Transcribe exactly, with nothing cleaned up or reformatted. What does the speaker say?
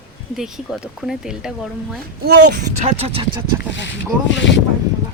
দেখি কতক্ষণে তেলটা গরম হয়। উফ, ছাড় ছাড় ছাড় ছাড় ছাড় ছাড়, কি গরম লাগছে।